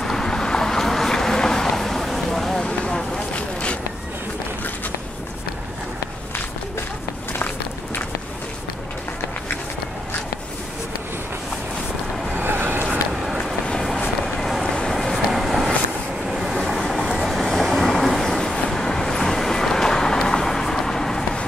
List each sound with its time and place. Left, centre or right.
0.0 s vehicle: centre
12.4 s vehicle: right
14.2 s vehicle: centre